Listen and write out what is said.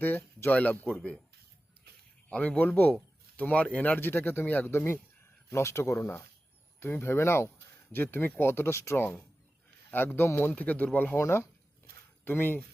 জয়লাভ করবে। আমি বলবো, তোমার এনার্জিটাকে তুমি একদমই নষ্ট করো না। তুমি ভেবে নাও যে তুমি কতটা স্ট্রং। একদম মন থেকে দুর্বল হও না তুমি।